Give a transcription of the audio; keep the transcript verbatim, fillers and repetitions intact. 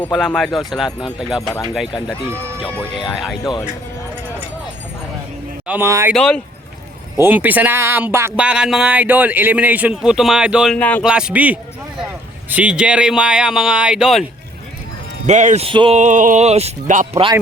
Po pala mga idol sa lahat ng taga Barangay Candating, Joboy A I Idol. So mga idol, umpisa na ang bakbakan mga idol. Elimination po ito mga idol ng Class B. Si Jeremiah mga idol versus The Prime.